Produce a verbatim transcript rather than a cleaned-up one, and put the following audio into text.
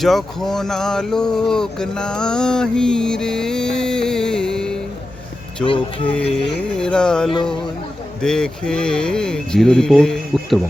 যখন আলোক নাহি রে, চোখের আলোয় দেখে। Bureau report, Uttarbanga.